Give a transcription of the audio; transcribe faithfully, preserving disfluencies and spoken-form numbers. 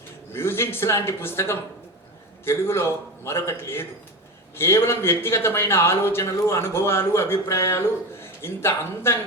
Musings లాంటి పుస్తకం తెలుగులో మరొకటి లేదు. కేవలం వ్యక్తిగతమైన ఆలోచనలు, అనుభవాలు, అభిప్రాయాలు ఇంత అందంగా.